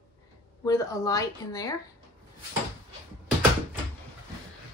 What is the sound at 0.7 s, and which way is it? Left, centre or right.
Speech, centre.